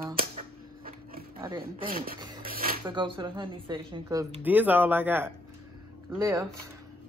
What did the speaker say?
I didn't think to go to the honey section because this all I got left.